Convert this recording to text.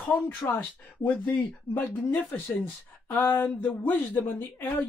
Contrast with the magnificence and the wisdom and the